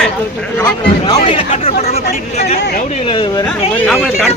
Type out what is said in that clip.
ரவுடிகளை கண்ட்ரோல் பண்ற மாதிரி பண்ணிட்டு இருக்காங்க. ரவுடிகளை. நாம.